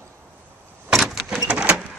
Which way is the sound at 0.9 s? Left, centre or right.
Centre.